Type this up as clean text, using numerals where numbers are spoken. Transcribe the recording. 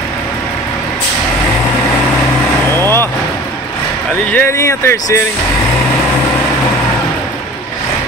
Ó, tá ligeirinha a terceira, hein?